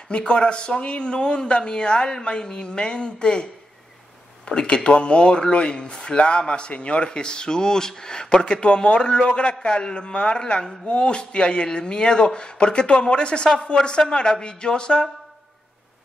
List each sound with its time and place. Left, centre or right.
0.1 s speech: left
4.5 s speech: left